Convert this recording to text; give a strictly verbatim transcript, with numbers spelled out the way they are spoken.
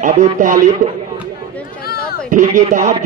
अबू तालिब ठेकेदार।